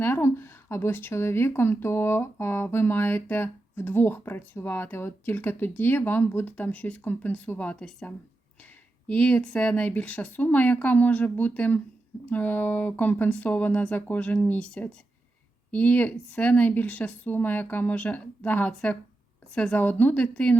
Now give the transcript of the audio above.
Партнером або з чоловіком, то ви маєте вдвох працювати. От тільки тоді вам буде там щось компенсуватися. І це найбільша сума, яка може бути компенсована за кожен місяць. І це найбільша сума, яка може. Ага, це за одну дитину.